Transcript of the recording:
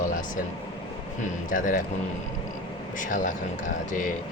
দল আছেন, যাদের এখন বিশাল আকাঙ্ক্ষা যে।